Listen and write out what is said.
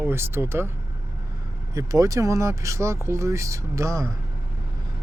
Ось тут. І потім вона пішла кудись сюди.